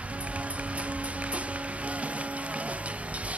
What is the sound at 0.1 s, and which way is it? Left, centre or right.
Music, right.